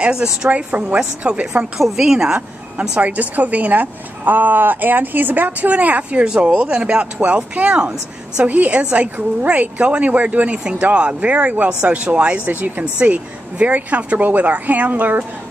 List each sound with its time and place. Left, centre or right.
0.0 s a woman's voice: centre
0.5 s a woman's voice: right
1.8 s a woman's voice: centre
2.8 s a woman's voice: right